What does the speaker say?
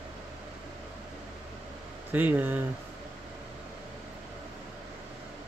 See ya.